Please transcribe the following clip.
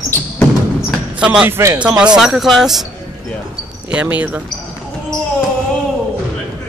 Talking about soccer class? Yeah. Yeah, me either.